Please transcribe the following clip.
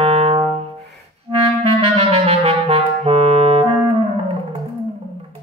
(no speech)